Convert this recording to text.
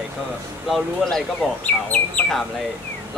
ก็เรารู้อะไรก็บอกเขาเขาถามอะไร